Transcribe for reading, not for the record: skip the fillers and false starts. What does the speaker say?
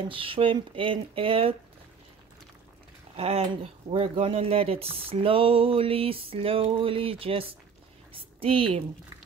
Shrimp in it, and we're gonna let it slowly, slowly just steam.